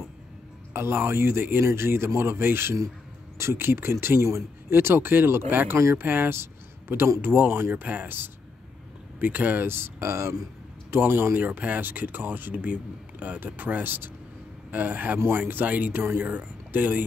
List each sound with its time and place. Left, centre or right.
0.7 s speech: right
1.6 s speech: right
6.3 s a sound: right
7.2 s speech: right
9.7 s speech: right
11.1 s speech: right
11.3 s speech: right